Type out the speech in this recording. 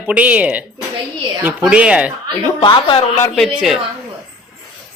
புடி. இப்படி வை. நீ புடி. ஐயோ, பாப்பா வேற உள்ளார போயிடுச்சு. வாங்குவேன்.